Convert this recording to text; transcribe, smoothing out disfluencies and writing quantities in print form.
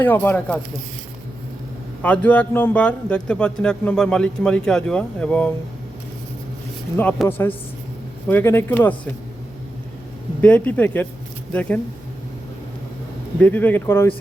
বারাকাতু। আজোয়া 1 নম্বর দেখতে পাচ্ছেন, 1 নম্বর মালিক মালিক আজোয়া এবং আপনার সাইজ ও এখানে 1 কিলো আছে। বিআইপি প্যাকেট দেখেন, বিআইপি প্যাকেট করা হয়েছে।